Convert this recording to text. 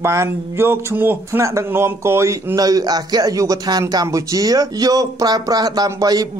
បានយកឈ្មោះថ្នាក់ដឹកនាំគយនៅអគ្គនាយកដ្ឋានកម្ពុជាយកប្រើប្រាស់ដើម្បី